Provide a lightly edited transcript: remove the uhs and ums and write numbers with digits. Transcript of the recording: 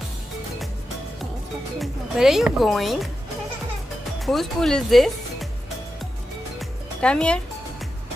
Where are you going? Whose pool is this? Come here.